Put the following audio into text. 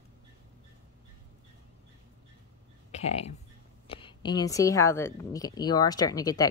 Okay. You can see how you are starting to get that